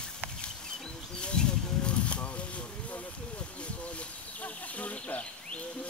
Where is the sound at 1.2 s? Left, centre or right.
Left.